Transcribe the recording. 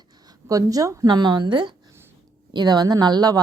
கொஞ்சம் நம்ம வந்து இதை வந்து நல்லா.